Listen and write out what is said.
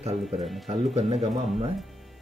තල්ලු කරන්න. තල්ලු කරන ගමන්ම.